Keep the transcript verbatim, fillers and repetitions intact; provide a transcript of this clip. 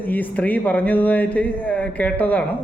ഈ സ്ത്രീ പറഞ്ഞതായിട്ട് കേട്ടതാണ്.